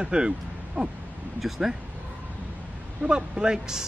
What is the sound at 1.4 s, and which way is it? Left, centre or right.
Speech, centre.